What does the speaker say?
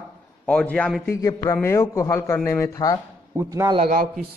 और ज्यामिति के प्रमेयों को हल करने में था, उतना लगाव किसी।